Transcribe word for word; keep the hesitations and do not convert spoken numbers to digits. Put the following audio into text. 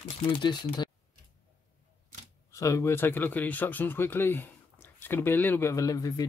Let's move this and take. So we'll take a look at the instructions quickly. It's going to be a little bit of a lengthy video.